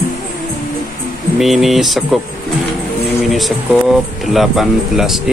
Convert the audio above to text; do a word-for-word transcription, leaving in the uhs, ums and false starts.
Mini scope. Nah, ini mini scope delapan belas.